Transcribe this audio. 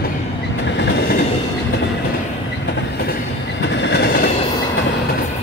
(no speech)